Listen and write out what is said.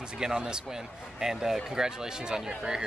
Again on this win, and congratulations on your career here.